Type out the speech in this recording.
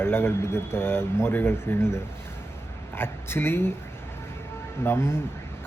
ಹಳ್ಳಗಳು ಬಿದ್ದಿರ್ತವೆ, ಮೋರಿಗಳು clean ಇಲ್ಲದೆ. Actually ನಮ್ಮ.